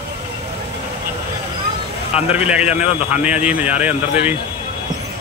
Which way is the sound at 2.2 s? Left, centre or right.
Left.